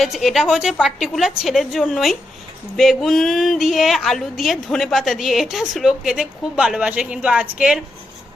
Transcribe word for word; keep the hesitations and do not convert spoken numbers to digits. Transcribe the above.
এটা হচ্ছে পার্টিকুলার ছেলের জন্যই, বেগুন দিয়ে, আলু দিয়ে, ধনে পাতা দিয়ে। এটা শ্লোক খেতে খুব ভালোবাসে, কিন্তু আজকের।